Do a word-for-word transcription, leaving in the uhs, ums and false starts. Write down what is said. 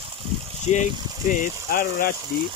Sheikh Saif Al-Rashdi.